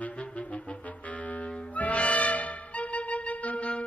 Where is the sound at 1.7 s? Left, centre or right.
Left.